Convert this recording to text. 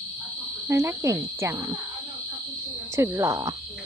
ไลล่าเก่งจัง สุดหล่อ